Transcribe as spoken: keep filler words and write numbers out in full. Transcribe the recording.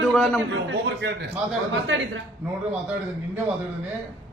ಮಾತಾಡಿದ್ರ? ನೋಡ್ರಿ, ಮಾತಾಡಿದ್ದೀನಿ, ನಿನ್ನೆ ಮಾತಾಡಿದ್ದೀನಿ.